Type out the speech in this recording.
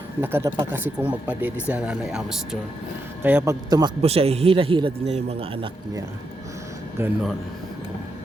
Nakadapa kasi kung magpadede si Nanay Amster. Kaya pag tumakbo siya, eh, hila-hila din niya yung mga anak niya. Ganon.